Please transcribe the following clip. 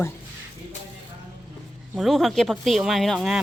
มึงรู้เขาเก็บผักติ๋วมาพี่น้องงาม